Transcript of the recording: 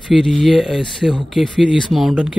फिर ये ऐसे होके फिर इस माउंटेन के।